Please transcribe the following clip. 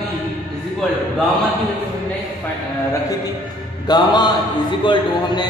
Is equal to gamma की value हमने रखी थी, gamma is equal to हमने।